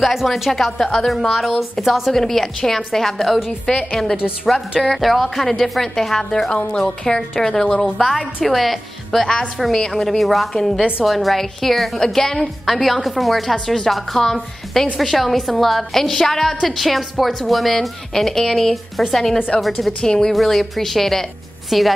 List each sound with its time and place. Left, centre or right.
0.0 s a woman's voice: centre
0.5 s a woman's voice: centre
8.5 s a woman's voice: centre
10.5 s a woman's voice: centre
20.0 s a woman's voice: centre
20.3 s a woman's voice: centre